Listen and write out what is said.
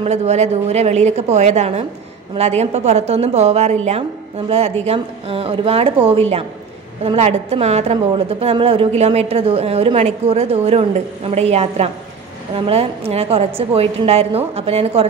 നമ്മളിതുപോലെ ദൂരെ വെളിയിലൊക്കെ പോയതാണ്. നമ്മളധികം ഇപ്പോൾ പുറത്തൊന്നും പോവാറില്ല. നമ്മൾ അധികം ഒരുപാട് പോവില്ല. അപ്പോൾ നമ്മൾ അടുത്ത് മാത്രം പോവുള്ളൂ. ഇതിപ്പോൾ നമ്മൾ 1 കിലോമീറ്റർ 1 മണിക്കൂർ ദൂരമുണ്ട് നമ്മുടെ ഈ യാത്ര. അപ്പോൾ നമ്മൾ ഇങ്ങനെ കുറച്ച് പോയിട്ടുണ്ടായിരുന്നു. അപ്പോൾ ഞാൻ കുറച്ച്.